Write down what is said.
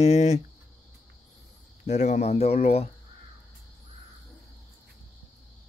내려가면 안 돼. 올라와.